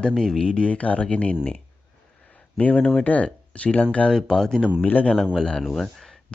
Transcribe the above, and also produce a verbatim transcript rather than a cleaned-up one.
මේ වීඩියෝ එක අරගෙන එන්නේ. මේ වනවිට ශ්‍රී ලංකාවේ පවතින මිල ගණන් වල අනුව.